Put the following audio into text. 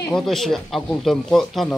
Kutoshi akulutomiqo thana.